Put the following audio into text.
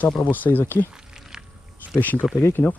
Só pra vocês aqui os peixinhos que eu peguei, que nem eu